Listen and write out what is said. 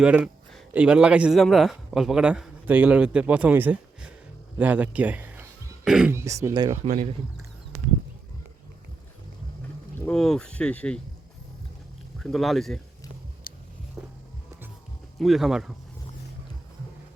এইবার লাগাইছে যে আমরা অল্প কাটা, তো এইগুলোর ভিতরে প্রথম হয়েছে, দেখা যাক কি হয়। বিসমিল্লাহির রহমানির রহিম। ও সেই সেই সুন্দর লাল হয়েছে, বুঝে খামার।